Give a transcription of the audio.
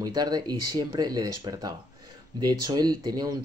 muy tarde y siempre le despertaba. De hecho, él tenía un